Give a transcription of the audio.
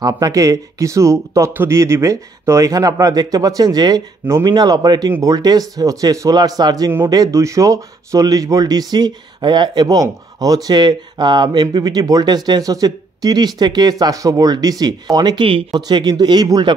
আপনাকে কিছু তথ্য দিয়ে দিবে। তো এখানে আপনারা দেখতে পাচ্ছেন যে nominal operating voltage হচ্ছে সোলার চার্জিং মোডে 240 ভোল্ট ডিসি এবং হচ্ছে MPPT voltage range হচ্ছে 30 থেকে 400 ভোল্ট ডিসি। অনেকেই হচ্ছে কিন্তু এই ভুলটা।